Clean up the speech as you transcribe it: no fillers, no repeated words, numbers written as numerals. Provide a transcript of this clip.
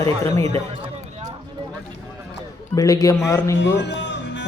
ಕಾರ್ಯಕ್ರಮ ಇದೆ. ಬೆಳಿಗ್ಗೆ ಮಾರ್ನಿಂಗು.